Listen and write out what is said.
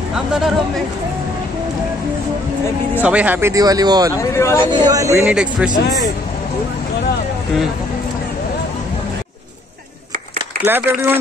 সবাই happy Diwali ball. We need expressions. Clap everyone.